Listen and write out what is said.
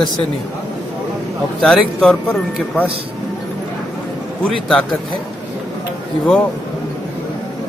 सदस्य नहीं, औपचारिक तौर पर उनके पास पूरी ताकत है कि वो।